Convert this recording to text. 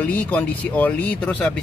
Kondisi oli, terus habis.